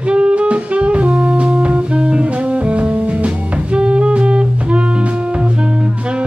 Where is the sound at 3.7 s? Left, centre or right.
Right.